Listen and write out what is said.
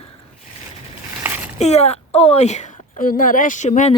Ой, нарешті в мене.